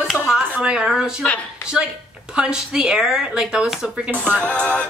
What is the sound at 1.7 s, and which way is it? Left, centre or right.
A woman's voice, centre.